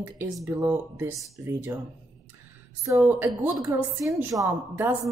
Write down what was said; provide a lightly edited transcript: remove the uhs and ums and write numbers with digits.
Is below this video. So a good girl syndrome does